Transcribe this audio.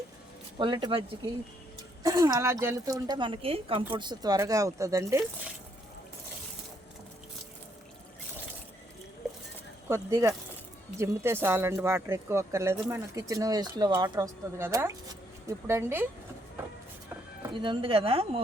పుల్లటి మజ్జికి అలా జల్లుతూ ఉంటే మనకి కంపోస్ట్ త్వరగా అవుతుందండి. కొద్దిగా జిమ్మితే చాలండి, వాటర్ ఎక్కువ అక్కర్లేదు. మన కిచెన్ వేస్ట్లో వాటర్ వస్తుంది కదా. ఇప్పుడండి ఇది ఉంది కదా.